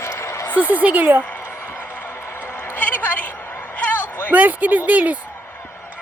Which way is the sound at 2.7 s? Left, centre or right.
Left.